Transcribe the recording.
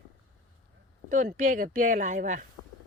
ต้นเปียก็เปียหลายว่ะ